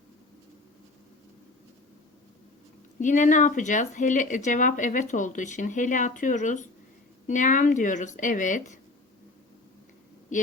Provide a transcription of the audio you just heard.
Yine ne yapacağız? Hele, cevap evet olduğu için hele atıyoruz. Neam diyoruz. Evet.